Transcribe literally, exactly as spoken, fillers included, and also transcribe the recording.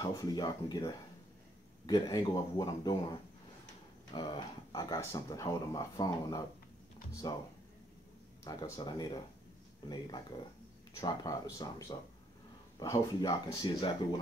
Hopefully y'all can get a good angle of what I'm doing. Uh, I got something holding my phone up, so like I said, I need a I need like a tripod or something. So, but hopefully y'all can see exactly what